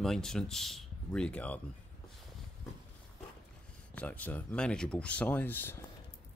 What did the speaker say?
Maintenance rear garden. So it's a manageable size.